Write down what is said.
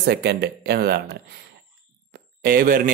Second എന്നതാണ്. A.